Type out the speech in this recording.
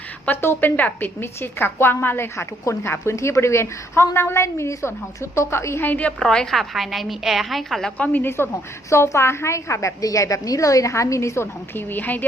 ประตูเป็นแบบปิดมิดชิดค่ะ กว้างมากเลยค่ะ ทุกคนค่ะ พื้นที่บริเวณห้องนั่งเล่นมีในส่วนของชุดโต๊ะเก้าอี้ให้เรียบร้อยค่ะ ภายในมีแอร์ให้ค่ะ แล้วก็มีในส่วนของโซฟาให้ค่ะ แบบใหญ่ๆแบบนี้เลยนะคะ มีในส่วนของทีวีให้เรียบ